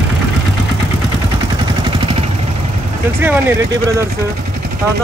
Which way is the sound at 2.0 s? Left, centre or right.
Right.